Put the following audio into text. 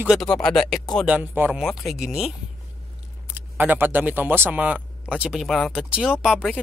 Juga tetap ada eco dan power mode kayak gini. Ada 4 dummy tombol sama laci penyimpanan kecil. Pabriknya.